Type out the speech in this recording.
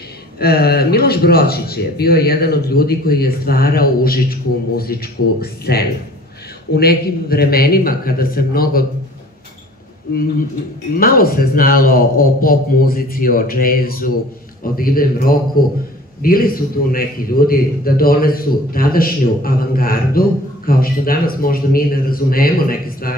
Miloš Broćić je bio jedan od ljudi koji je stvarao užičku muzičku scenu. U nekim vremenima kada se malo se znalo o pop muzici, o džezu, o divljem roku, bili su tu neki ljudi da donesu tadašnju avangardu, kao što danas možda mi ne razumemo neke stvari.